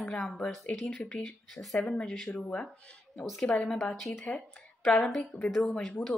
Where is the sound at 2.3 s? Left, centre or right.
Left.